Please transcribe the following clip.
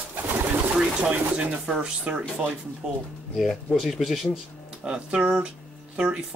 Been 3 times in the first 35 from pole. Yeah. What's his positions? Third, 34.